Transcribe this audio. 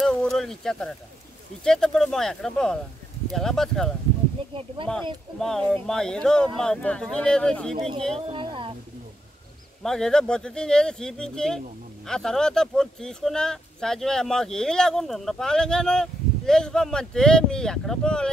ఊరోళ్ళకి ఇచ్చేస్తారట. ఇచ్చేటప్పుడు మా ఎక్కడ పోవాలా, ఎలా బతకాల? మా ఏదో మా బతుకు లేదో చూపించి, మాకు ఏదో బతుకు లేదో చూపించి ఆ తర్వాత పోనీ తీసుకున్న సాధ్యమే. మాకు ఏమీ లేకుండా ఉండపాలంగాను లేచిపోమ్మంటే మీ ఎక్కడ పోవాలి?